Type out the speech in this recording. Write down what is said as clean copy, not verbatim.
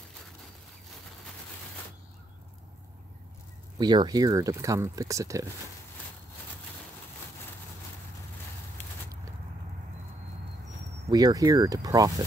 We are here to become fixative. We are here to profit.